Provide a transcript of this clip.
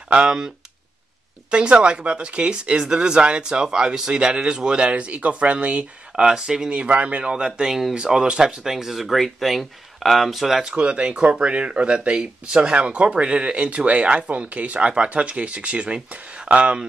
Things I like about this case is the design itself. Obviously, that it is wood, that it is eco-friendly, saving the environment, all that things, all those types of things is a great thing. So that's cool that they incorporated it, or that they somehow incorporated it into a iPhone case, or iPod Touch case, excuse me.